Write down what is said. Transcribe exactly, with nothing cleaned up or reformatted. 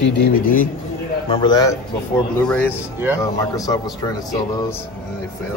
D V D. Remember that? Before Blu-rays? Yeah. Uh, Microsoft was trying to sell those, and they failed.